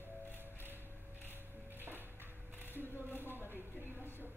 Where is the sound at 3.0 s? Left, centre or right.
Left.